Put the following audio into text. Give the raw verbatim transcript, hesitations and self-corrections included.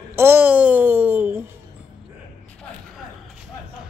Oh.